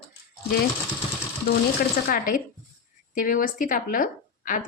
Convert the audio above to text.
जे दोन्हीकडचं काठ आहेत ते व्यवस्थित आपलं आत.